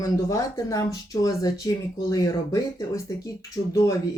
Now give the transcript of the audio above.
Рекомендувати нам, що за чим і коли робити. Ось такі чудові.